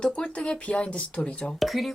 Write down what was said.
꼴등의 비하인드 스토리죠. 그리고